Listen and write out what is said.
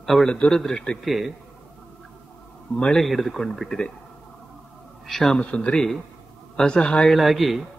ಅವಳ ದುರದೃಷ್ಟಕ್ಕೆ ಮಳೆ ಹಿಡಿದುಕೊಂಡು ಬಿಟ್ಟಿದೆ. ಶ್ಯಾಮಸುಂದರಿ ಅಸಹಾಯಳಾಗಿ.